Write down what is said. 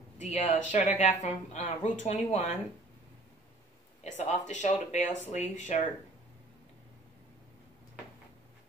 The shirt I got from Rue 21. It's an off-the-shoulder bell sleeve shirt.